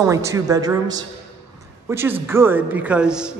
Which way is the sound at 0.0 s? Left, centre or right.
Centre.